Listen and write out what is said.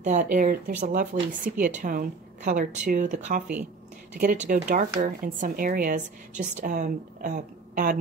that there's a lovely sepia tone color to the coffee. To get it to go darker in some areas, just add